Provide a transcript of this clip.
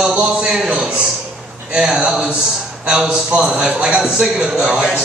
Los Angeles. Yeah, that was fun. I got sick of it though. I